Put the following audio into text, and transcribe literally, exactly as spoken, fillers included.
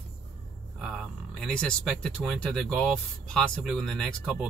Um, and it's expected to enter the Gulf possibly in the next couple.